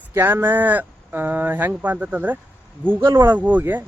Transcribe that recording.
Scan ಹೆಂಗಪ್ಪ ಅಂತಂದ್ರೆ Google ಒಳಗೆ ಹೋಗಿ.